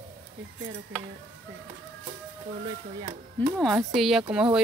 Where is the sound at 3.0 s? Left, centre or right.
Right.